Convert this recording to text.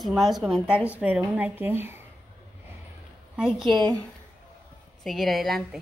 Y malos comentarios, pero uno hay que seguir adelante.